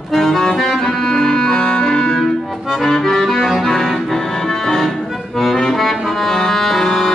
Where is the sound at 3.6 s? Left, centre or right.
Centre.